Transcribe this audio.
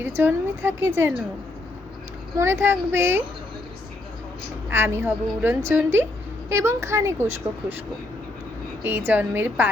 জন্মে থাকে যেন। মনে থাকবে। আমি হব উড়নচণ্ডী এবং খানিক উস্কো খুস্কো। এই জন্মের।